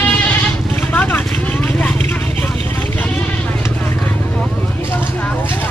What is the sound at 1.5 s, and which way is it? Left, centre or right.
Vehicle, left.